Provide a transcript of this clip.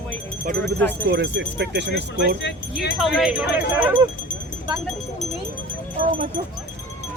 What will be the score? Is expectation score? You tell me. Bangladesh will win. Oh my God.